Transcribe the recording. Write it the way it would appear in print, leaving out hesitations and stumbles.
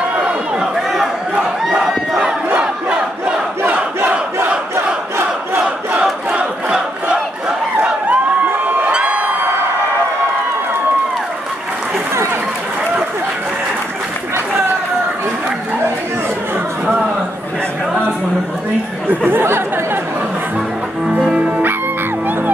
That was wonderful. Thank you.